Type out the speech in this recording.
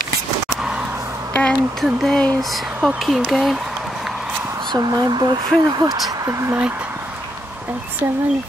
And today is hockey game, so my boyfriend watched the night at 7.